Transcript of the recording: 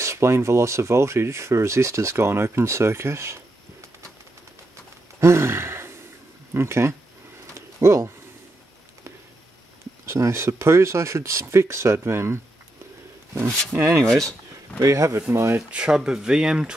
Explain the loss of voltage for resistors gone open circuit. Okay. Well, so I suppose I should fix that then. Yeah, anyways, there you have it, my Chubb VM.